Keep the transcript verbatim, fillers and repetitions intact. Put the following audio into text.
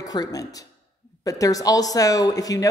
Recruitment. But there's also, if you know